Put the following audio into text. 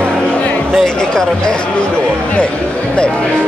Nee, ik had het echt niet door. Nee, nee.